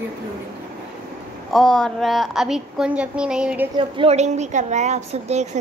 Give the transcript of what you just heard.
और अभी कुंज अपनी नई वीडियो की अपलोडिंग भी कर रहा है, आप सब देख सकते।